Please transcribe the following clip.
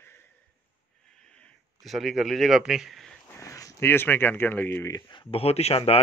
तसल्ली कर लीजिएगा अपनी। ये इसमें can can लगी हुई है, बहुत ही शानदार।